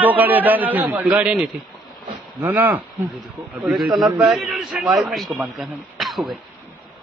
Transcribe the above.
दो गाड़ियाँ जा रही थी। गाड़ियाँ नहीं थी। ना ना। इसको बंद करना हो गई।